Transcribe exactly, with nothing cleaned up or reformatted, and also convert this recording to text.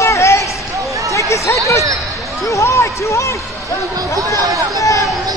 Take his head, goes too high, too high.